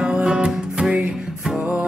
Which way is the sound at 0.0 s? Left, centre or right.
Centre.